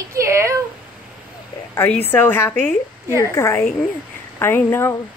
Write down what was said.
Thank you. Are you so happy? Yes. You're crying? I know.